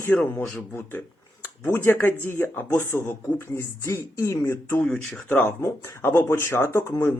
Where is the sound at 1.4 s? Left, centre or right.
Left.